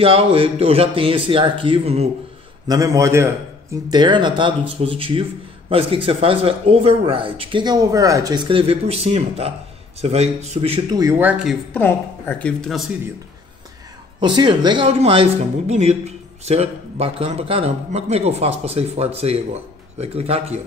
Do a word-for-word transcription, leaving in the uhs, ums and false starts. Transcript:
Eu já tenho esse arquivo no, na memória interna, tá, do dispositivo. Mas o que que você faz? Vai overwrite. O que que é overwrite? É escrever por cima, tá? Você vai substituir o arquivo. Pronto, arquivo transferido. Ou seja, legal demais, cara, muito bonito, certo? Bacana pra caramba. Mas como é que eu faço pra sair fora disso aí agora? Você vai clicar aqui, ó.